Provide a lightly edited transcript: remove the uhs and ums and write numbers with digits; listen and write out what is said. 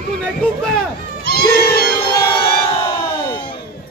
Kunaykupaq.